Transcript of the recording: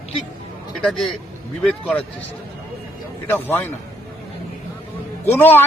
ঠিক এটাকে বিভেদ করার চেষ্টা, এটা হয় না। কোনো।